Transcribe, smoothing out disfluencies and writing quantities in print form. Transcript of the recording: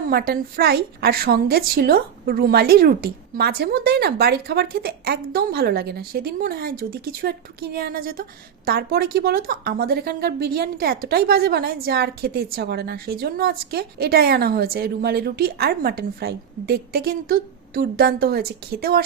Mutton fry আর সঙ্গে ছিল রুমালি রুটি। মাঝে মধ্যেই না বাড়ির খাবার খেতে একদম ভালো লাগে না, সেদিন মনে হয় যদি কিছু একটু কিনে আনা যেত। তারপরে কি বলতো, আমাদের এখানকার বিরিয়ানিটা এতটাই বাজে বানায় যে আর খেতে ইচ্ছা করে না, সেই জন্য আজকে এটাই আনা হয়েছে, রুমালি রুটি আর মাটন ফ্রাই। দেখতে কিন্তু দুর্দান্ত হয়েছে, খেতেও।